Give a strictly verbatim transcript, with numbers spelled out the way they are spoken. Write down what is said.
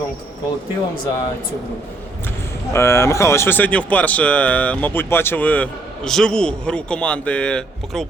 Колективам за цю гру. Е, Михайлович, ви сьогодні вперше, мабуть, бачили живу гру команди Покров.